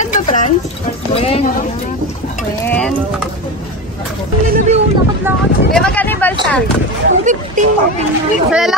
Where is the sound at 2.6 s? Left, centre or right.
Centre.